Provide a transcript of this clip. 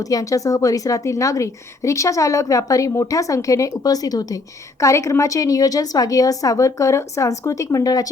यांच्यासह परिसरातील नागरिक, रिक्षाचालक, व्यापारी मोठ्या संख्येने उपस्थित होते. कार्यक्रमाचे नियोजन स्वर्गीय सावरकर सांस्कृतिक मंडळाचे.